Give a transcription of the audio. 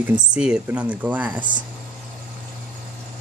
You can see it, but on the glass.